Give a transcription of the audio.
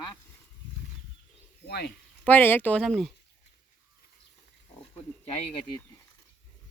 ฮะ ห้วย ปล่อยได้ยักตัวซ้ำนี่ เอาคนใจก็ที่